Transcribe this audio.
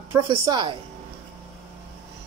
Prophesy.